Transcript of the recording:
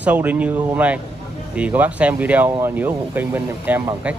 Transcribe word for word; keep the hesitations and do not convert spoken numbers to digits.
Sâu đến như hôm nay thì các bác xem video nhớ ủng hộ kênh bên em bằng cách.